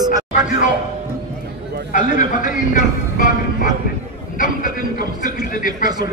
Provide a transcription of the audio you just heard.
A fadiro a leme fata i ngar mbamir maak ne ndamta den kam sécurité des personnes.